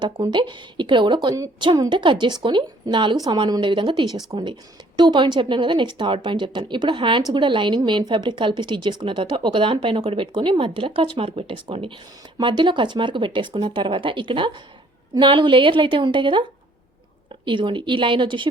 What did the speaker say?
తక్కువ ఉంటే ఇక్కడ కూడా కొంచెం ఉంటే కట్ చేసుకొని 4 సమానం ఉండే విధంగా తీసేసుకోండి. 2 పాయింట్స్ చెప్పినాను కదా, next third point చెప్తాను. ఇప్పుడు హ్యాండ్స్ కూడా lining main fabric కలిపి స్టిచ్ చేసుకున్న తర్వాత ఒకదానిపైన ఒకటి పెట్టుకొని మధ్యలో ఖర్చు మార్క్ పెట్టేసుకోండి. మధ్యలో ఖర్చు మార్క్ పెట్టేసుకున్న తర్వాత ఇక్కడ 4 లేయర్లు అయితే ఉంటాయి కదా, ఇదిగోండి ఈ లైన్ వచ్చేసి.